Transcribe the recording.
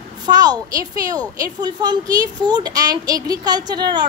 ফাও, FAO এর full form কি? Food and agricultural.